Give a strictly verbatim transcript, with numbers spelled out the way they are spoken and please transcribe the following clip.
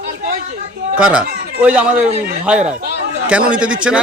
কারা? ওই যে আমাদের ভাইয়েরা। কেন নিতে দিচ্ছে না?